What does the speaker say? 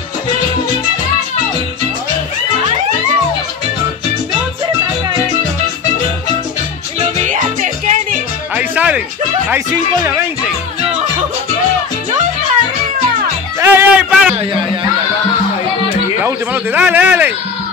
No se está cayendo. Los billetes, Kenny. Ahí salen. Hay 5 de 20. No. ¡No, arriba! ¡Ey, ey, para! Ya. La última, dale, dale.